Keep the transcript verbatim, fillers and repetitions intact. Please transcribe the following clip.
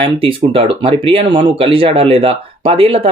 తీసుకుంటాడు. మరి ప్రియను మను కలిశాడా లేదా? పదేళ్ల.